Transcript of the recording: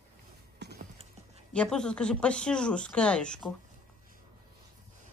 Я просто, скажи, посижу с краешку.